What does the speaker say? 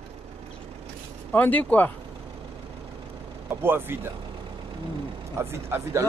On dit quoi? A boa vida. A vida.